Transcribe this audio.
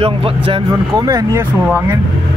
Jong vot jen jun ko me ni su wangin.